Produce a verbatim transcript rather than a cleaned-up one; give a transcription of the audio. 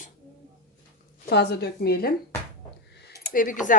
Fazla dökmeyelim. Ve bir güzel.